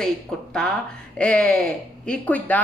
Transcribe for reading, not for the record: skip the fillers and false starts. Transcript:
Seco, tá? E cuidado.